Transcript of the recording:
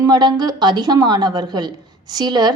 மடங்கு அதிகமானவர்கள். சிலர்.